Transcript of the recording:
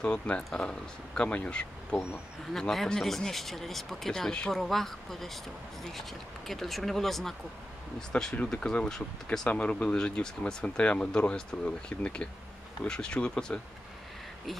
То одне, а каменю ж повно. Напевне, десь знищили, десь покидали, знищили. По ровах, по десь того знищили, покидали, щоб не було знаку. І старші люди казали, що таке саме робили з жидівськими цвинтарями, дороги стелили, хідники. Ви щось чули про це?